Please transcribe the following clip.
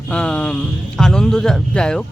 আনন্দদায়ক।